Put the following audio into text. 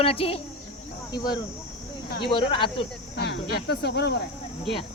कोणाची? ही वरून. ही वरून आतून. तसं बरोबर आहे. घ्या.